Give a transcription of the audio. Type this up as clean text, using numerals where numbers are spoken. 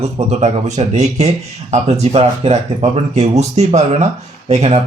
কাগজপত্র টাকা পয়সা রেখে আপনার জিপার আটকে রাখতে পারবেন, কেউ বুঝতেই পারবে না। এখানে।